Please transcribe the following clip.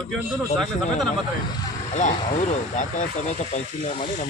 ಪ್ರತಿಯೊಂದೂ ದಾಖಲೆ ಸಮೇತ ನಮ್ಮ ಹತ್ರ ಇದೆ. ಅಲ್ಲ, ಅವರು ದಾಖಲೆ ಸಮೇತ ಪರಿಶೀಲನೆ ಮಾಡಿ. ನಮ್ಮ.